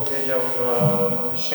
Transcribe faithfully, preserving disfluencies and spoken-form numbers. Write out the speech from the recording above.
Powiedział, że no,